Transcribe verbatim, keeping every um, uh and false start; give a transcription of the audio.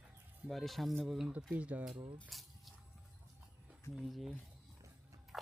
বাড়ির সামনে পর্যন্ত পিচ ঢালা রোড। এই যে।